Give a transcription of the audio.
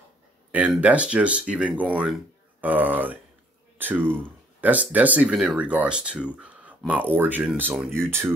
And that's just even going to, that's even in regards to my origins on YouTube.